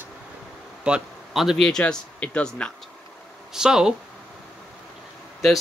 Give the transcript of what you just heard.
But on the VHS, it does not. So,